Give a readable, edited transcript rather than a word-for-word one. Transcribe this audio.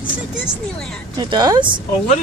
It's a Disneyland. It does? Oh, what?